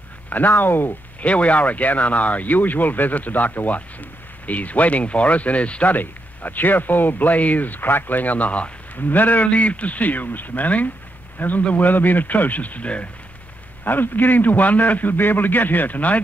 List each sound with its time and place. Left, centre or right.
0.3 s speech: left
1.2 s speech: left
8.9 s a man's voice: left
13.8 s speech: left